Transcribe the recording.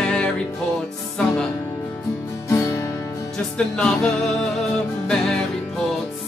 Maryport summer. Just another Maryport.